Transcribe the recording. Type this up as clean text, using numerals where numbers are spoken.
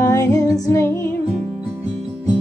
His name.